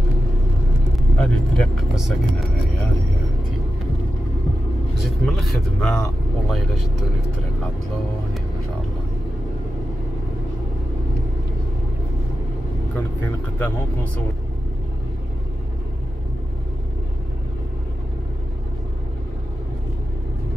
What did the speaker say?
هذه الطريق ساكن هنايا، هي هادي. جيت من الخدمة والله الا شدوني في الطريق عطلوني ما شاء الله. كون كاين قدامهم كون صور.